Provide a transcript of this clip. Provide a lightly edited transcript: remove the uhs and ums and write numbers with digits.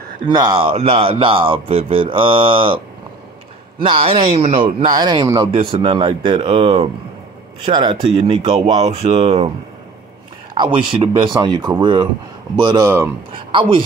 Nah, Pippin. Nah, it ain't even no diss or nothing like that. Shout out to you, Nico Walsh. I wish you the best on your career, but I wish